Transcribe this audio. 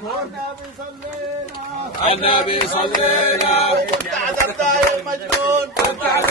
النبي صلينا، النبي صلينا. كنت عذب دايم مجنون.